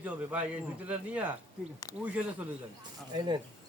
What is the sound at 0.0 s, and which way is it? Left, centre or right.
Speech, centre.